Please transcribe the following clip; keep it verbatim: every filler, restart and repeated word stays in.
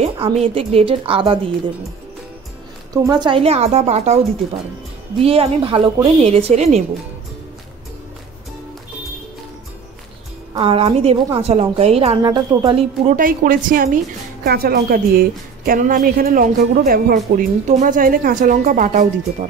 আমি এতে গ্রেটেড আদা দিয়ে দেব। তোমরা চাইলে আদা বাটাও দিতে পারো। দিয়ে আমি ভালো করে নেড়ে চেড়ে নেব। আর আমি দেবো কাঁচা লঙ্কা। এই রান্নাটা টোটালি পুরোটাই করেছি আমি কাঁচা লঙ্কা দিয়ে, কেননা আমি এখানে লঙ্কা গুঁড়ো ব্যবহার করিনি। তোমরা চাইলে কাঁচা লঙ্কা বাটাও দিতে পারো।